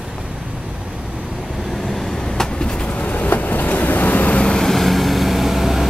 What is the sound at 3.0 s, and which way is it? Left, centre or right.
Vehicle, left.